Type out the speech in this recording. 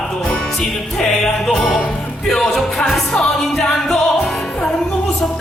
찌는 태양도 뾰족한 선인장도 나는 무섭다.